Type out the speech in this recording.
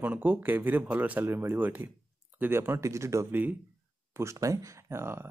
ଆପଣଙ୍କୁ କେଭିରେ ଭଲ ସାଲାରୀ ମିଳିବ ଏଠି, ଯଦି ଆପଣ TGT WE post ପାଇଁ।